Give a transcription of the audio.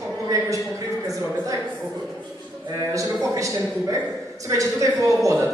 Jakąś pokrywkę zrobię, tak? Żeby pokryć ten kubek. Słuchajcie, tutaj była woda.